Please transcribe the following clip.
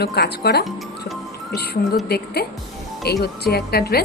কাজ করা, বেশ সুন্দর দেখতে। এই হচ্ছে একটা ড্রেস।